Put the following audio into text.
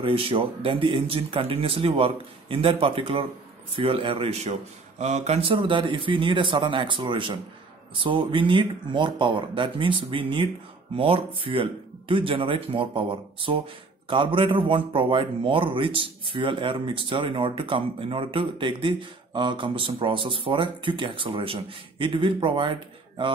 Ratio, then the engine continuously work in that particular fuel air ratio. Consider that if we need a sudden acceleration, so we need more power. That means we need more fuel to generate more power. So carburetor won't provide more rich fuel air mixture in order to take the combustion process for a quick acceleration. It will provide